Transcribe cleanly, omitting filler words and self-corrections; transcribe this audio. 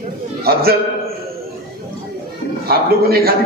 अफजल, आप लोगों ने एक।